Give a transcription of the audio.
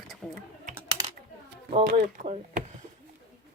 잠깐만요. 먹을 걸.